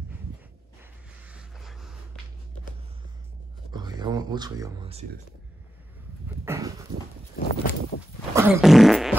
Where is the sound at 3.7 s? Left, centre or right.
Centre.